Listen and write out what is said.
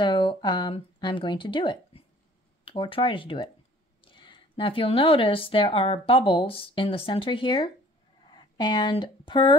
So I'm going to do it, or try to do it. Now, if you'll notice, there are bubbles in the center here, and per